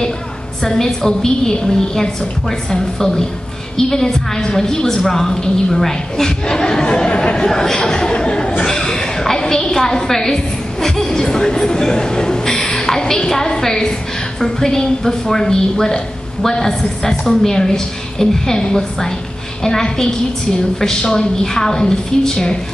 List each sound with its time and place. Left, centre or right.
0.7 s a woman's voice: centre